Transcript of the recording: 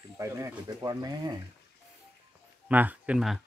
ขึ้นไปแม่ขึ้นไปก่อนแม่ มาขึ้นมา